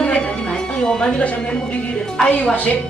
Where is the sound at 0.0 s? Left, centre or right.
Left.